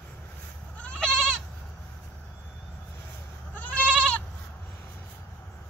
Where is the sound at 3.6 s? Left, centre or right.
Centre.